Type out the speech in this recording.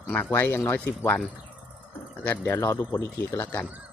หมักไว้อย่างน้อย10 วัน แล้วก็เดี๋ยวรอดูผลอีกทีก็แล้วกัน